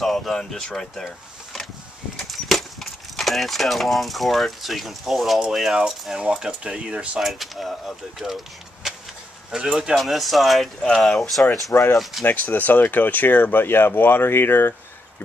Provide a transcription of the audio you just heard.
All done just right there. And it's got a long cord so you can pull it all the way out and walk up to either side of the coach. As we look down this side, sorry, it's right up next to this other coach here, but you have water heater, your